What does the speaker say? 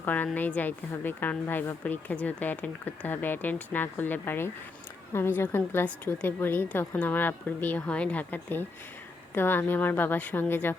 করার নাই, যাইতে হবে, কারণ ভাইবা পরীক্ষা যেহেতু অ্যাটেন্ড করতে হবে, অ্যাটেন্ড না করলে পারে। আমি যখন ক্লাস 2-তে পড়ি তখন আমার আপুর বিয়ে হয় ঢাকাতে। তো আমি আমার বাবার সঙ্গে যখন